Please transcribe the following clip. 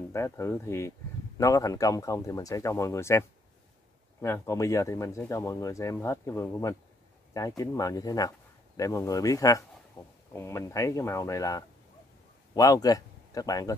Test thử thì nó có thành công không thì mình sẽ cho mọi người xem nha. Còn bây giờ thì mình sẽ cho mọi người xem hết cái vườn của mình trái chín màu như thế nào để mọi người biết ha. Còn mình thấy cái màu này là quá ok, các bạn có.